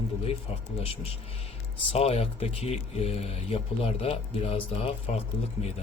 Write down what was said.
Dolayı farklılaşmış. Sağ ayaktaki yapılar da biraz daha farklılık meydana.